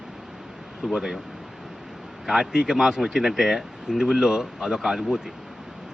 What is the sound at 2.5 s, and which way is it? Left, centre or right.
Speech, right.